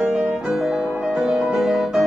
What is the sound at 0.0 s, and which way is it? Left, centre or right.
Music, right.